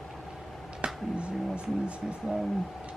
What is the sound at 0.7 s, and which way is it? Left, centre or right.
Speech, right.